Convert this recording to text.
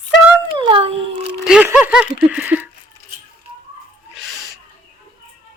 Sunlight.